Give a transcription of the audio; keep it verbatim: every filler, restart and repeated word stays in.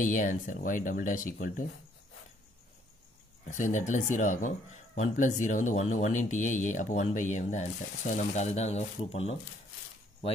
A answer. Y double dash equal to, so இந்த இடத்துல zero ஆகும். One plus zero வந்து ஒன்று, ஒன் இன்ட்டு ஏ ஏ, அப்போ ஒன் பை ஏ வந்து ஆன்சர். ஸோ நமக்கு அதுதான் அங்கே ப்ரூவ் பண்ணோம்.